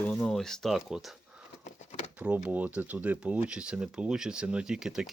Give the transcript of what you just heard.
Воно ось так от. Пробувати туди, получиться, не получиться, але тільки такі.